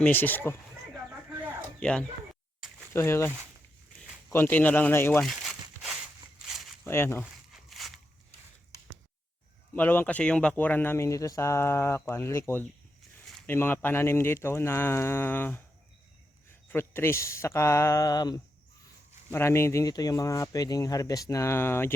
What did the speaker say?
Misis ko. Yan. So, yun. Konti na lang naiwan. Ayan oh. Maluwang kasi yung bakuran namin dito sa kwan, likod. May mga pananim dito na fruit trees, saka maraming din dito yung mga pwedeng harvest na.